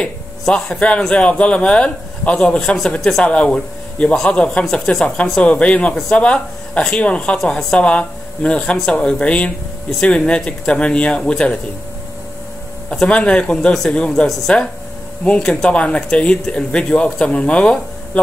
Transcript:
صح فعلا زي عبد الله ما قال، اضرب الخمسة في التسعة الأول، يبقى هضرب 5 في 9 ب 45 ناقص 7، أخيرا هطرح السبعة من ال 45 يصير الناتج 38. أتمنى يكون درس اليوم درس سهل. ممكن طبعا انك تعيد الفيديو أكتر من مرة.